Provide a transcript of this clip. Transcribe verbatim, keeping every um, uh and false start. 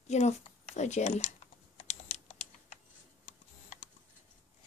You know, fudge him.